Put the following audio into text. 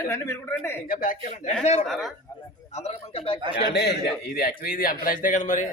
రండి, మీరు కూడా రండి. ఇంకా బ్యాక్ వెళ్ళండి. అందరూ ఇంకా బ్యాక్. అంటే ఇది యాక్చువల్లీ ఇది ఎంప్లాయీస్దే కదా మరి.